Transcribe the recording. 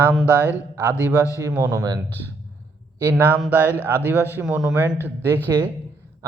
নান্দাইল আদিবাসী monument. এই নান্দাইল আদিবাসী monument দেখে।